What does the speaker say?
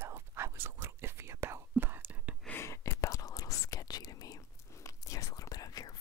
I was a little iffy about, but it felt a little sketchy to me. Here's a little bit of your